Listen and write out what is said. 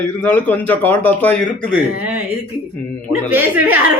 இருந்தாலும் கொஞ்சம் காண்டா தான் இருக்குது. எதுக்கு? ஒண்ணும் இல்ல. பேசவே.